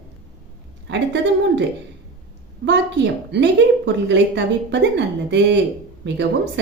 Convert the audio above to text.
அடுத்தது 3 வாக்கியம், நெகிழி பொருள்களை தவிர்ப்பது நல்லது. மிகவும்.